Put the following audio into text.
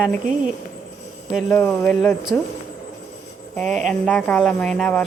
దానికి వెళ్ళొచ్చు. ఎండాకాలమైన.